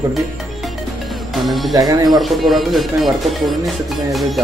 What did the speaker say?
କରିବି। ମାନେ ଏମିତି ଜାଗା ନାହିଁ ୱାର୍କଆଉଟ୍ କରିବାକୁ, ସେଥିପାଇଁ ୱାର୍କଆଉଟ୍ କରୁନି। ସେଥିପାଇଁ ଏବେ।